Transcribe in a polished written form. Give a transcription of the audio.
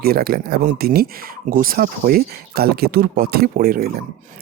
রাখলেন এবং তিনি গোসাপ হয়ে কালকেতুর পথে পড়ে রইলেন।